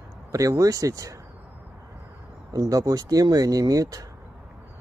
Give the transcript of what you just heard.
Превысить допустимый лимит.